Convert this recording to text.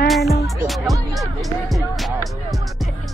Right now.